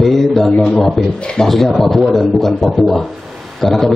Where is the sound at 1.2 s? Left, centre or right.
Centre.